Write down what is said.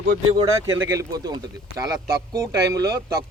కొద్దీ కూడా కిందకి వెళ్ళిపోతూ ఉంటుంది. చాలా తక్కువ టైంలో.